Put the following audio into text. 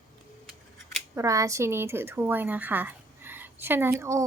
ราชินีถือถ้วยนะคะ ฉะนั้นโอ